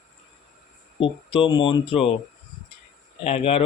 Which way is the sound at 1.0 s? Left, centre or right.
Centre.